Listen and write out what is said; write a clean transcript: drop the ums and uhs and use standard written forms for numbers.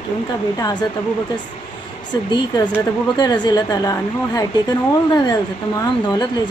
कि उनका बेटा हज़रत अबू बकर सिद्दीक, हज़रत अबू बकर रज़ी अल्लाह ताला अन्हु, had taken all the wealth, तमाम दौलत ले।